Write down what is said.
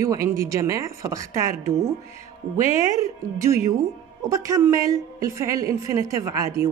You عندي جمع فبختار do. Where do you وبكمل الفعل infinitive عادي.